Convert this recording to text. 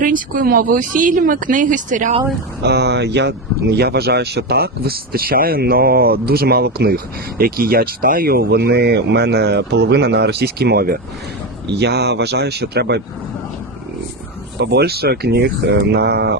Українською мовою фільми, книги, серіали? Я вважаю, що так, вистачає, але дуже мало книг, які я читаю, вони у мене половина на російській мові. Я вважаю, що треба побольше книг на